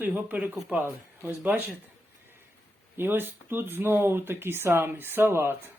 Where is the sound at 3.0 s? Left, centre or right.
Right.